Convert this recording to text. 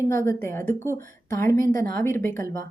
ಹೆಂಗಾಗುತ್ತೆ? ಅದಕ್ಕೂ ತಾಳ್ಮೆಯಿಂದ ನಾವಿರಬೇಕಲ್ವಾ?